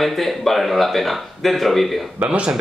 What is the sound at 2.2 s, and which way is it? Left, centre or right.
Speech, right.